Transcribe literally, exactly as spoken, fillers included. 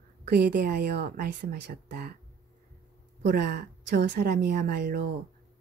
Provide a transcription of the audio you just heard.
그에 대하여 말씀하셨다. 보라, 저 사람이야말로.